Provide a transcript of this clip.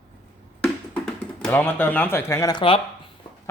เดี๋ยวเรามาเติมน้ำใส่แทงกันนะครับ